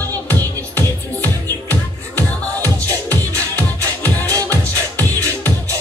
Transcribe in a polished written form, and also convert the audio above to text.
Мы не встретимся никак. Я морячка, ты моряк, я рыбачка, ты рыбак.